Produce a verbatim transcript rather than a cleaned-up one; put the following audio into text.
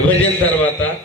విభజన తర్వాత.